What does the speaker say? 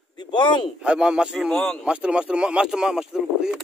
দিবং। হ্যাঁ, মাছ মাছ তুলো, মাছ তুলো, মাছ তুলো, মাছ তুলো উপর দিকে।